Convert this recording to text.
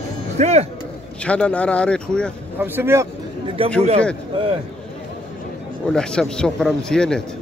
شحال العراري خويا؟ 500. جوجات. ولا حساب السوق راه مزيانات.